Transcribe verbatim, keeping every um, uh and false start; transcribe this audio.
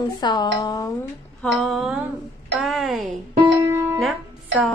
สองพร้อมไป นับสอง